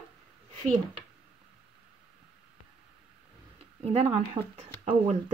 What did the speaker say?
فيها. إذا غنحط أول.